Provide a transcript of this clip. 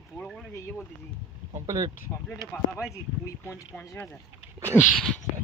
বড় বড় ইয়ে বলতেছি। কমপ্লিট। কমপ্লিটের পাতা পাইছি 20-50 হাজার।